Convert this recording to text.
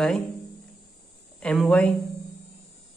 By my.